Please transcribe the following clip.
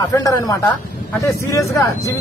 Offender అనమాట. అంటే serious గా.